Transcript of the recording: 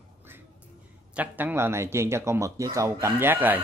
Chắc chắn là này chuyên cho câu mực với câu cảm giác rồi.